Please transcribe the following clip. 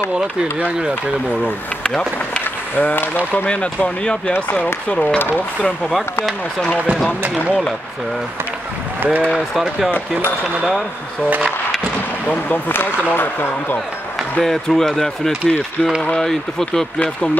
Vara tillgängliga till imorgon. Ja. Det har kommit in ett par nya pjäser också då. Wågström på backen och sen har vi Hanning i målet. Det är starka killar som är där, så de förstärker laget kan jag anta. Det tror jag definitivt. Nu har jag inte fått upplevt dem.